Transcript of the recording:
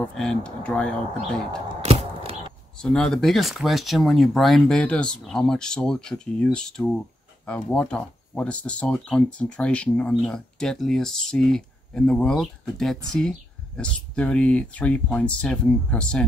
And dry out the bait. So now the biggest question when you brine bait is, how much salt should you use to water? What is the salt concentration on the deadliest sea in the world? The Dead Sea is 33.7%.